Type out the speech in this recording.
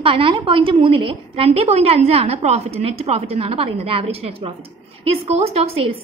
14.3-ലെ 2.5 ആണ് profit, net profit എന്നാണ് പറയുന്നത്, average net profit. His cost of sales.